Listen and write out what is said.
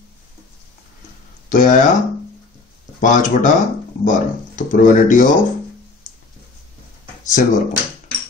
तो ये आया 5/12। तो probability of silver coin.